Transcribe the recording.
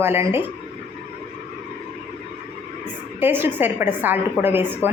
టేస్ట్కి సరిపడా సాల్ట్ కూడా వేసుకొని.